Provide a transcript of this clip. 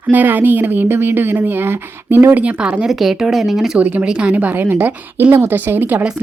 അന്നേരം അനി ഇങ്ങനെ വീണ്ടും വീണ്ടും ഇങ്ങനെ നിന്നോട് ഞാൻ പറഞ്ഞത് കേട്ടോടെ എന്നിങ്ങനെ ചോദിക്കുമ്പോഴേക്കും അനി പറയുന്നുണ്ട്, ഇല്ല മുത്തശ്ശ, എനിക്ക് അവളെ